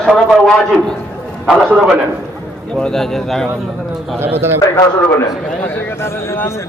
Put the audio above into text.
সোজা করা ওয়াজিব। আল্লাহ সোজা করলেন, সোজা করলেন।